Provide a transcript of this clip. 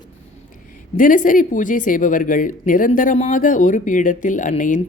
தினசரி பூஜை செய்பவர்கள் நிரந்தரமாக ஒரு பீடத்தில் அன்னையின்